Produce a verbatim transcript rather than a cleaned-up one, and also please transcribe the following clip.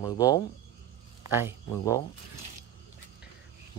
mười bốn. Đây, mười bốn.